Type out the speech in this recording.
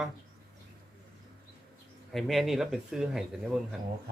ให้แม่นี่แล้วเป็นซื้อให้แต่ในเบิ่งหั่น โอ้